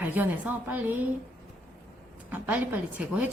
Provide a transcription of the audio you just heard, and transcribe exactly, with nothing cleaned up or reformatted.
발견해서 빨리 빨리빨리 제거해.